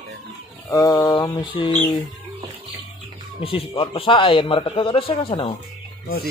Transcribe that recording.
Misi spot pesak yén mara teka kada sing sana.